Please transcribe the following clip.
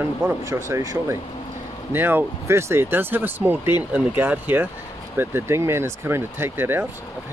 The bonnet, which I'll show you shortly. Now, firstly, it does have a small dent in the guard here, but the Dingman is coming to take that out.